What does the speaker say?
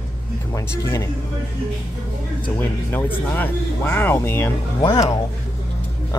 Come on, scan it. It's a win. No, it's not. Wow, man. Wow.